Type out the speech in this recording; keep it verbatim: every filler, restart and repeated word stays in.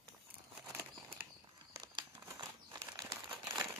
(no speech)